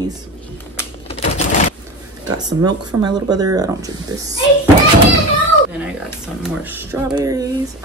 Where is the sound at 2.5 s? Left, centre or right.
Centre.